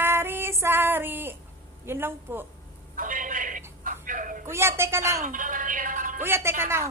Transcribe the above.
Sari-sari. Yun lang po. Kuya, teka lang. Kuya, teka lang.